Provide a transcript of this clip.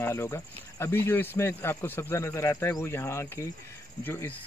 होगा। अभी जो इसमें आपको सब्ज़ा नज़र आता है वो यहाँ की जो इस।